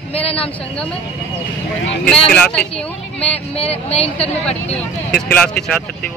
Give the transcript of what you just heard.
मेरा नाम संगम है। मैं किस क्लास की हूँ? मैं इंटर में पढ़ती हूँ। किस क्लास की छात्र थी वो?